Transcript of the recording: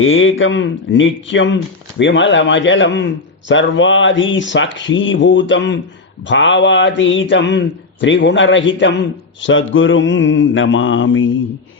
ఏకం నిత్యం విమలమచలం సర్వాధి సాక్షీభూతం భావాతీతం త్రిగుణరహితం సద్గురుం నమామి.